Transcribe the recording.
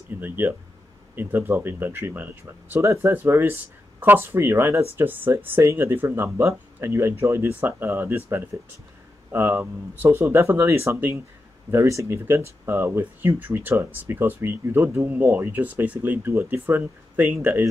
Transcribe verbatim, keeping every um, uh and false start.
In a year in terms of inventory management. So that's that's very cost-free, right? That's just say, saying a different number, and you enjoy this uh, this benefit. Um, so so definitely something very significant uh, with huge returns, because we you don't do more, you just basically do a different thing that is.